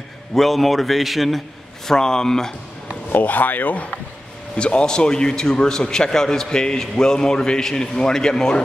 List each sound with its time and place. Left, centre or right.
0.3 s a man's voice: centre
1.9 s speech: centre
3.1 s speech: left
4.6 s a man's voice: left